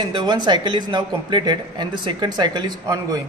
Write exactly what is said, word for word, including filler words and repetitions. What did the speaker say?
The one cycle is now completed and the second cycle is ongoing.